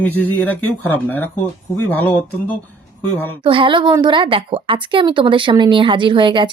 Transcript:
মিশেছি, এরা কেউ খারাপ না, এরা খুবই ভালো, অত্যন্ত খুবই ভালো। তো হ্যালো বন্ধুরা, দেখো আজকে আমি তোমাদের সামনে নিয়ে হাজির হয়ে গেছি।